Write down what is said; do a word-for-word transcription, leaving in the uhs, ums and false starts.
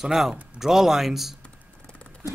So now, draw lines.